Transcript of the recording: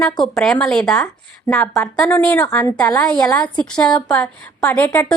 నాకు ప్రేమ లేదా? నా భర్తను నేను అంతలా ఎలా శిక్ష పడేటట్టు